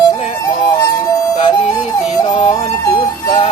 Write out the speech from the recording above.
และหมอน สาลีตี้นอนสุดส